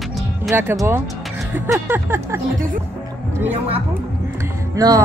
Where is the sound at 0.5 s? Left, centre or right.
Centre.